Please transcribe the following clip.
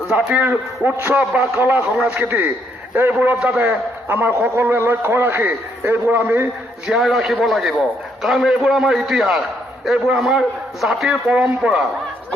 জাতিৰ উৎসৱ বা কলা সংস্কৃতি, এইবোৰত যাতে আমাৰ সকলোৱে লক্ষ্য ৰাখি এইবোৰ আমি জীয়াই ৰাখিব লাগিব, কাৰণ এইবোৰ আমাৰ ইতিহাস, এইবোৰ আমাৰ জাতিৰ পৰম্পৰা।